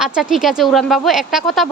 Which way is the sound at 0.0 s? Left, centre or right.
Centre.